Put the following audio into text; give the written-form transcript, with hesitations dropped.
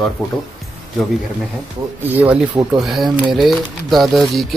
और फोटो जो भी घर में है। तो ये वाली फ़ोटो है मेरे दादाजी के।